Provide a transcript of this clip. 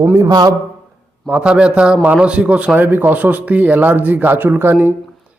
বমি ভাব, মাথা ব্যথা, মানসিক ও স্নায়বিক অস্বস্তি, অ্যালার্জি, গা চুলকানি।